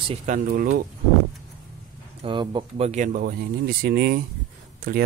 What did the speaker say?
Bersihkan dulu box bagian bawahnya ini. Di sini terlihat.